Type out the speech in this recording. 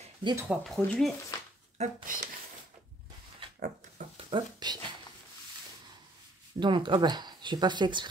Les trois produits. Hop, hop, hop, hop. Donc, oh bah, j'ai pas fait exprès.